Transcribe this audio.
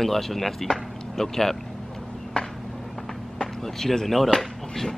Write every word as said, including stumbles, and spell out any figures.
Sunglasses was nasty. No cap. Look, she doesn't know though. Oh shit.